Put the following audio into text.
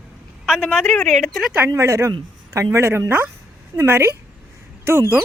அந்த மாதிரி ஒரு இடத்துல கண் வளரும். கண் வளரும்னா இந்த மாதிரி தூங்கும்.